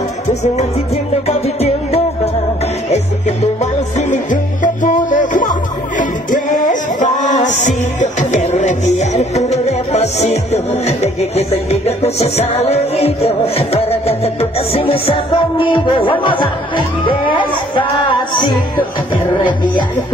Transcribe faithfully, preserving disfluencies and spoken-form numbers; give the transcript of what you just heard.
Gusto matitim na pabitim ba? Es que tu malo si mi gente pudo. Come on. Despacito, quiero respirar puro despacito. De que que te diga cosas al oído, para que te así me conmigo. One more time. Despacito, quiero respirar.